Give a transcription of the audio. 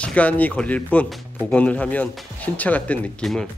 시간이 걸릴 뿐 복원을 하면 신차 같은 느낌을.